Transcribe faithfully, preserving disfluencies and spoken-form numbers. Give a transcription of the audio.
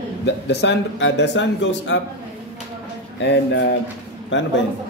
The, the sun uh, the sun goes up and uh, paano ba yun?